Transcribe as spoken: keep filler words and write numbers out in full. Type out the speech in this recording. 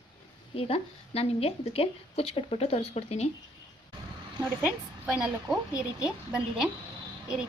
ಈಗ ನಾನು ನಿಮಗೆ ಇದಕ್ಕೆ ಕುಚ್ಚು ಕಟ್ಬಿಟ್ಟು ತೋರಿಸ್ಕೊಡ್ತೀನಿ. ನೋಡಿ friends, final look ಈ ರೀತಿ ಬಂದಿದೆ. ಈ ರೀತಿ.